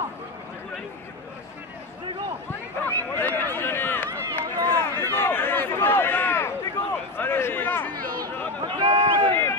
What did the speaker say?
Allez, petit Jeannet. Allez.